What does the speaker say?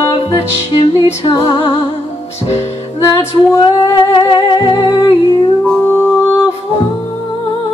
The chimney tops, that's where you'll find.